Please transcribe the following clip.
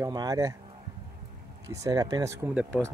É uma área que serve apenas como depósito.